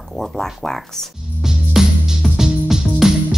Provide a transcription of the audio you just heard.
Or black wax.